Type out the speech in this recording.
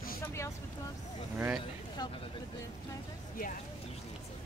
Somebody else with gloves? All right. Help with the, can I have this? Yeah.